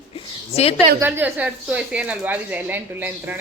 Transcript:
શીતલ કરજો સર્ચ તોય ચેનલ આવી જાય line to line ત્રણ.